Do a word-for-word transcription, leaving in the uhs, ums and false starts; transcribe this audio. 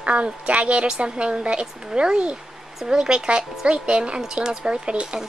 um, jagged or something, but it's really, it's a really great cut. It's really thin, and the chain is really pretty and